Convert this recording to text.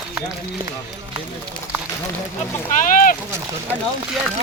986.